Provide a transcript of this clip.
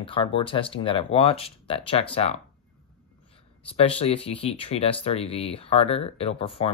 Cardboard testing that I've watched, that checks out. Especially if you heat treat S30V harder, it'll perform